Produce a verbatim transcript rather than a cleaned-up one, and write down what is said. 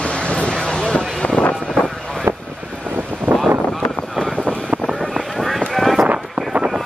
On the southern side.